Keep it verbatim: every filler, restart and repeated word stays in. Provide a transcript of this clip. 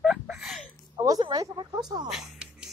I wasn't ready for my croissant.